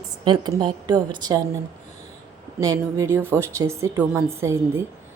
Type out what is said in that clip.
Welcome back to our channel. నేను video post చేసి 2 months అయింది.